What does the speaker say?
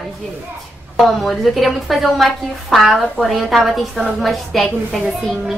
Gente. Bom, amores, eu queria muito fazer um maqui fala, porém eu tava testando algumas técnicas assim em mim.